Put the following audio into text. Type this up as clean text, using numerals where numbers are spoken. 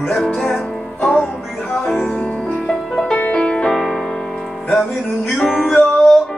Left that all behind. I'm in New York.